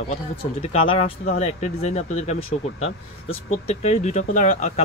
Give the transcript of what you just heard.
কথা বলছেন, যদি কালার আসতো তাহলে একটা ডিজাইন আপনাদেরকে আমি শো করতাম। জাস্ট প্রত্যেকটারই দুইটা কালার।